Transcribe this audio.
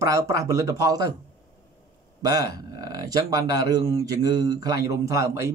ប្រើប្រាស់ផលិតផលទៅ។ បាទ អញ្ចឹងបានថារឿងជំងឺខ្លាញ់រុំថ្លើមអី។